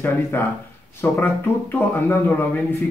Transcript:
Potenzialità, soprattutto andandolo a